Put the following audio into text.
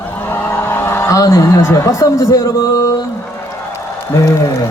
아, 네, 안녕하세요. 박수 한번 주세요, 여러분. 네.